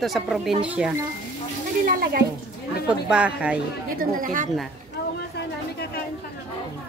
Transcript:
Ito sa probinsya. Ano nilalagay? Likod bahay, bukid na. Oo nga sana, may kakain pa.